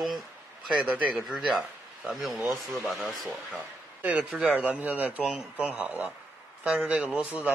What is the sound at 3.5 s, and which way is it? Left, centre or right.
A man's voice, right.